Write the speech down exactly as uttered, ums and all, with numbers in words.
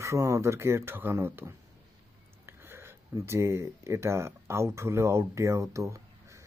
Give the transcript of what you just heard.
সময় আমাদেরকে ঠকানো হতো যে এটা আউট হলেও আউট দেওয়া হতো।